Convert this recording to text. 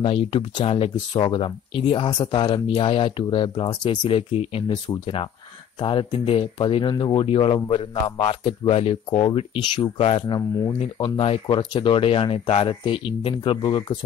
YouTube ചാനലിലേക്ക് സ്വാഗതം. ഇതിഹാസ താരം യായാ ടൂറെ ബ്ലാസ്റ്റേഴ്സിലേക്ക് എന്ന് സൂചന. താരത്തിന്റെ 11 കോടിയോളം വരുന്ന market value Covid issue കാരണം 1/3 കുറച്ചതോടെയാണ് താരത്തെ ഇന്ത്യൻ ക്ലബ്ബുകൾക്ക്.